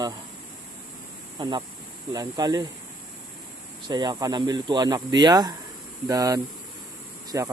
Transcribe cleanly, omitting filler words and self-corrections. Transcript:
Anak lain kali saya akan ambil itu anak dia dan saya akan